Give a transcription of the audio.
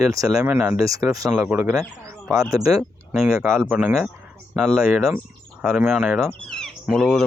Details எல்லாமே நான் டிஸ்கிரிப்ஷனில் கொடுக்குறேன். பார்த்துட்டு நீங்கள் கால் பண்ணுங்கள். நல்ல இடம், அருமையான இடம், முழுவதும்.